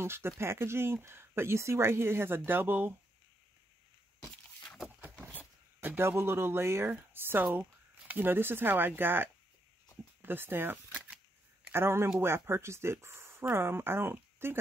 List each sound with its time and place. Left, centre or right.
0.0 s speech: right
5.8 s speech: right